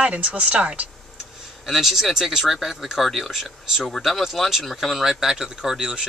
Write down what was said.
Guidance will start. And then she's going to take us right back to the car dealership. So we're done with lunch and we're coming right back to the car dealership.